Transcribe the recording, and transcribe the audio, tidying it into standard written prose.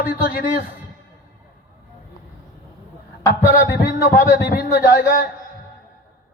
জিনিস আপনারা বিভিন্নভাবে বিভিন্ন জায়গায়।